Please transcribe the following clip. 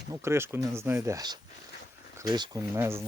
Ну, кришку не знайдеш. Кришку не знайдеш.